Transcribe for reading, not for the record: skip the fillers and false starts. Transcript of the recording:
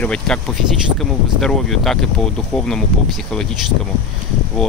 Как по физическому здоровью, так и по духовному, по психологическому. Вот.